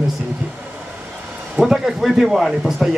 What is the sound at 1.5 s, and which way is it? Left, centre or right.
Speech, centre.